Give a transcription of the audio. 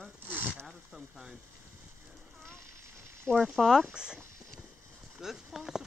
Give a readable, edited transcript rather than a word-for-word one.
Has to be a cat of some kind. Or a fox. That's possible.